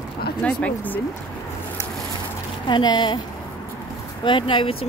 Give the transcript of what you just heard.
No thanks. And we're heading over to